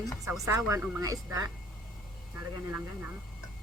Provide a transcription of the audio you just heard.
Sausawan o mga isda. Nalagyan nilang ganyan.